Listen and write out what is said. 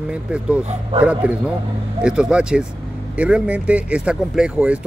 Estos cráteres, ¿no? Estos baches. Y realmente está complejo esto.